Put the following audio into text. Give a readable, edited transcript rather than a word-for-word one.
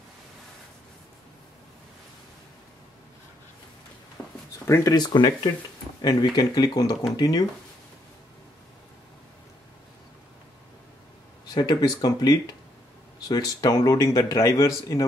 So printer is connected and we can click on the continue. Setup is complete. So it's downloading the drivers in